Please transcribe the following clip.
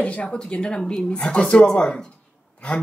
Gishaka ko tugendana muri iyi minsi. Ariko se wabaye ute?